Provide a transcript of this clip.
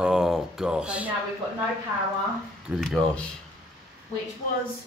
Oh, gosh. So now we've got no power. Goody gosh. Which was